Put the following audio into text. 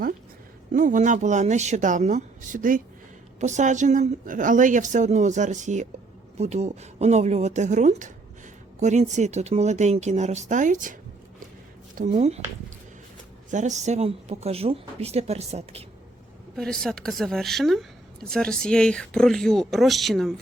Ну, вона була нещодавно сюди посаджена, але я все одно зараз її буду оновлювати ґрунт. Корінці тут молоденькі наростають, тому зараз все вам покажу після пересадки. Пересадка завершена. Зараз я їх пролью розчином.